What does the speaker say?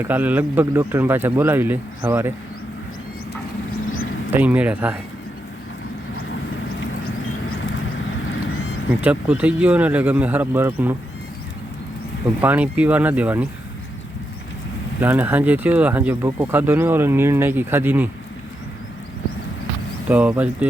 કાલે લગભગ ડૉક્ટરને પાછા બોલાવી લે સવારે, તઈ મેળે થાય. ચપકું થઈ ગયું ને એટલે ગમે હરફ બરફનું પાણી પીવા ના દેવાની. એટલે આને સાંજે થયો, સાંજે ભૂકો ખાધો નહીં, ઓલો નીણ નાખી ખાધી નહીં, તો પછી.